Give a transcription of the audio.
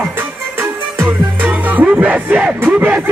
O BC, o BC.